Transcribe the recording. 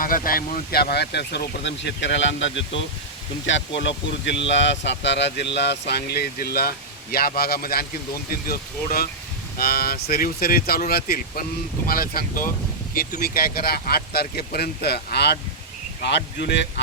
भागात आहे म्हणून त्या भागातल्या सर्वप्रथम शेतकऱ्याला अंदाज देतो. तुमच्या कोल्हापूर जिल्हा, सातारा जिल्हा, सांगली जिल्हा या भागामध्ये आणखी 2-3 दिवस थोडं सरीव सरी चालू राहतील. पण तुम्हाला सांगतो की तुम्ही काय करा, 8 तारखेपर्यंत, 8 जुलै.